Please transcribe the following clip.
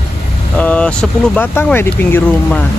10 batang weh di pinggir rumah.